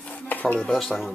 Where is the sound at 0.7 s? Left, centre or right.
Centre.